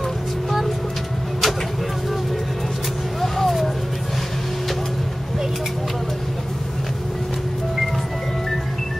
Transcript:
Oo.